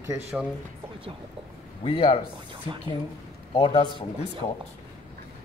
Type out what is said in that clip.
We are seeking orders from this court.